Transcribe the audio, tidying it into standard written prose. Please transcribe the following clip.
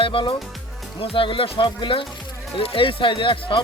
ভালো মোচাগুলো সবগুলো এই সাইজে এক সব।